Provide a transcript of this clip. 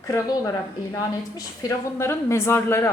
Kralı olarak ilan etmiş. Firavunların mezarları.